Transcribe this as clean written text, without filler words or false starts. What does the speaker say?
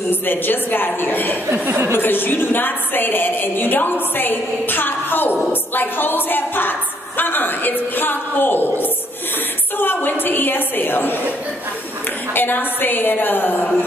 That just got here, because you do not say that, and you don't say potholes. Like holes have pots. It's potholes. So I went to ESL and I said,